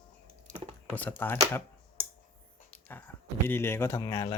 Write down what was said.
กด start ครับทีนี้รีเลย์ก็ทำงานแล้ว